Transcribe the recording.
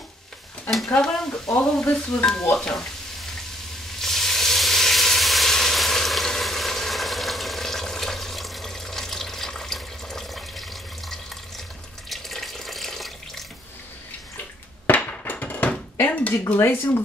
I'm covering all of this with water. And deglazing